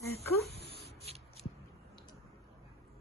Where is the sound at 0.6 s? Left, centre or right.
Left.